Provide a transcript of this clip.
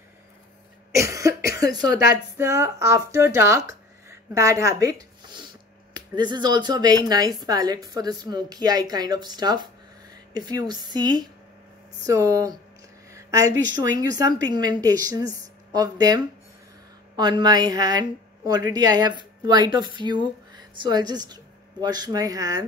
So that's the After Dark Bad Habit. This is also a very nice palette for the smoky eye kind of stuff, if you see. So I'll be showing you some pigmentations of them on my hand. Already I have quite a few, so I'll just wash my hands.